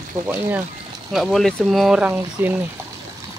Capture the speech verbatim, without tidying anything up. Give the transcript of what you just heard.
Pokoknya nggak boleh semua orang di sini.